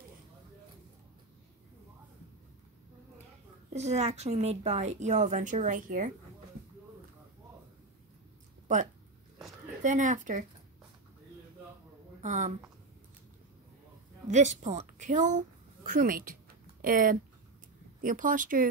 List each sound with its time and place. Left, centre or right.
3.7 s a woman's voice: centre
9.8 s a woman's voice: centre
12.2 s a woman's voice: centre
14.2 s a woman's voice: centre